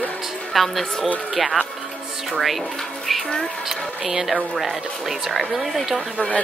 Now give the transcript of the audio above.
Found this old Gap stripe shirt and a red blazer. I realize I don't have a red